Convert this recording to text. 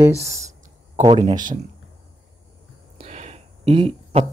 Coordination. ഈ 10.